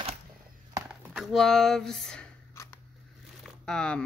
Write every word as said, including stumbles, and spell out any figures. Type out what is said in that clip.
Gloves. Um,